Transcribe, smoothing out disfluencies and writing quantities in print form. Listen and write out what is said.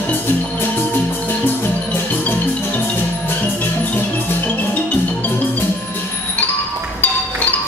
(no speech)